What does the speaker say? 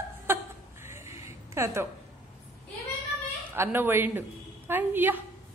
కథం అన్న పోయిండు. అయ్యా.